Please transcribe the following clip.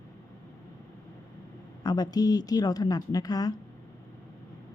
เอาแบบที่เราถนัดนะคะ